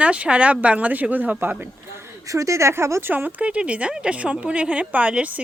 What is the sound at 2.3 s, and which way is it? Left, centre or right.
Speech, right.